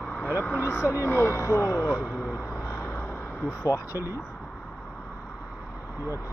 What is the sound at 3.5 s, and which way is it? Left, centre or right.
Speech, left.